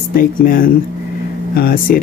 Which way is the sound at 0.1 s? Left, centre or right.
Left.